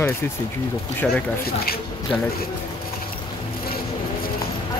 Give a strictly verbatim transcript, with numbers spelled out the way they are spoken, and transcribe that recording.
Ont laissé séduire, ils ont couché avec la fille dans leur tête.